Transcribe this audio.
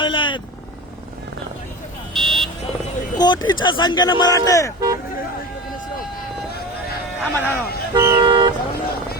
आलेले आहेत. कोटीच्या संख्येने मराठे. थांबा, थांबा.